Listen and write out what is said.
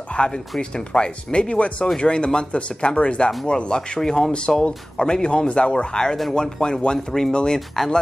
have increased in price. Maybe what's sold during the month of September is that more luxury homes sold, or maybe homes that were higher than 1.13 million and less.